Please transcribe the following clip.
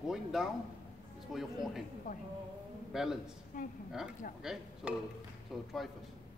Going down is for your forehand. Balance. Yeah? Okay. So try first.